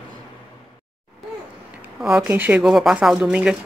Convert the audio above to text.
Ó, quem chegou pra passar o domingo aqui.